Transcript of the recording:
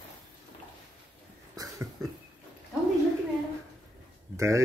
Don't be looking at him. Dang.